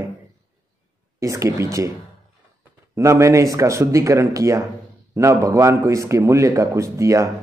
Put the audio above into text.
इसके पीछे। न मैंने इसका शुद्धिकरण किया, न भगवान को इसके मूल्य का कुछ दिया।